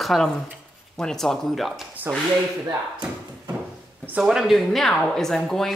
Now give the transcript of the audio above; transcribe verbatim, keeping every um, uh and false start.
cut them when it's all glued up. So yay for that. So what I'm doing now is I'm going